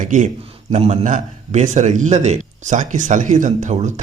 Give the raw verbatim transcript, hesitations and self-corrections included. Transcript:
ನಮ್ಮನ್ನು ಬೇಸರ ಇಲ್ಲದೆ ಸಾಕಿ ಸಲಹಿದಂಥವಳು.